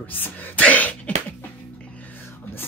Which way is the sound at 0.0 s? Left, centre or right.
Left.